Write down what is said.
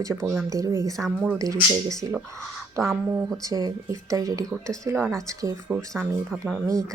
যে বললাম দেরি হয়ে গেছে, আম্মুরও দেরি হয়ে গেছিলো। তো আম্মু হচ্ছে ইফতারি রেডি করতেছিল, আর আজকে ফ্রুটস আমি ভাবলাম আমিই।